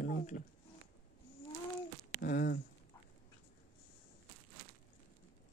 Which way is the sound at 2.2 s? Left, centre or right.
Left.